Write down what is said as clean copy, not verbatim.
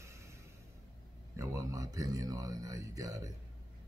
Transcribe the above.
You want my opinion on it, now you got it.